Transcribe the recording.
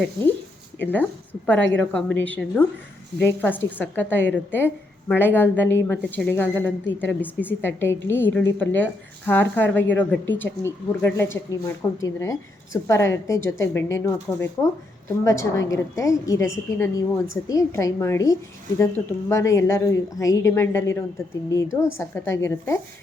ಚಟ್ನಿ ಎಲ್ಲ ಸೂಪರಾಗಿರೋ ಕಾಂಬಿನೇಷನ್ನು. ಬ್ರೇಕ್ಫಾಸ್ಟಿಗೆ ಸಖತ್ತಾಗಿರುತ್ತೆ. ಮಳೆಗಾಲದಲ್ಲಿ ಮತ್ತು ಚಳಿಗಾಲದಲ್ಲಂತೂ ಈ ಥರ ಬಿಸಿ ಬಿಸಿ ತಟ್ಟೆ ಇಡ್ಲಿ, ಈರುಳ್ಳಿ ಪಲ್ಯ, ಖಾರ ಖಾರವಾಗಿರೋ ಗಟ್ಟಿ ಚಟ್ನಿ, ಹುರ್ಗಡ್ಲೆ ಚಟ್ನಿ ಮಾಡ್ಕೊಂಡು ತಿಂದರೆ ಸೂಪರಾಗಿರುತ್ತೆ. ಜೊತೆಗೆ ಬೆಣ್ಣೆನೂ ಹಾಕ್ಕೋಬೇಕು, ತುಂಬ ಚೆನ್ನಾಗಿರುತ್ತೆ. ಈ ರೆಸಿಪಿನ ನೀವು ಒಂದ್ಸತಿ ಟ್ರೈ ಮಾಡಿ. ಇದಂತೂ ತುಂಬಾ ಎಲ್ಲರೂ ಹೈ ಡಿಮ್ಯಾಂಡಲ್ಲಿರುವಂಥ ತಿಂಡಿ ಇದು, ಸಖತ್ತಾಗಿರುತ್ತೆ.